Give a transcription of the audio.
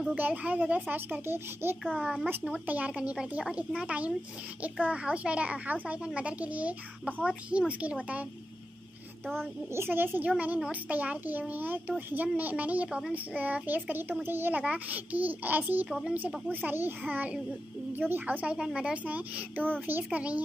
Google हर जगह search करके एक मस्ट नोट तैयार करनी पड़ती है और इतना टाइम एक house wife and mother के लिए बहुत ही मुश्किल होता है। तो इस वजह से जो मैंने नोट्स तैयार किए हुए हैं, तो जब मैंने ये प्रॉब्लम्स फेस करी तो मुझे ये लगा कि ऐसी ही प्रॉब्लम से बहुत सारी जो भी house wife and mother's हैं तो फेस कर रही हैं।